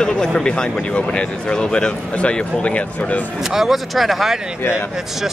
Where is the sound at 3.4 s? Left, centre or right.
Centre.